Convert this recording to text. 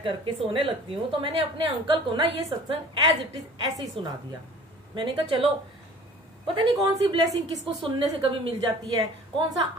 करके सोने लगती हूँ। तो मैंने अपने अंकल को ना ये सत्संग as it is ऐसे ही सुना दिया। मैंने कहा चलो पता नहीं कौन सी ब्लेसिंग किसको सुनने से कभी मिल जाती है, कौन सा।